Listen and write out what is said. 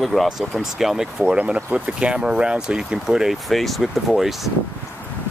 LoGrasso from Skalnek Ford. I'm going to flip the camera around so you can put a face with the voice.